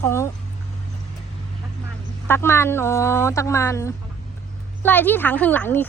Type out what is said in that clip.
ของ ตักมัน อ๋อ ตักมัน แล้วไอ้ที่ถังข้างหลังนี่